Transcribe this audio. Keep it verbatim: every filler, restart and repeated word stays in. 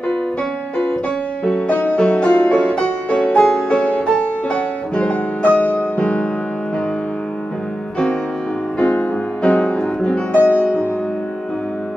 (no speech)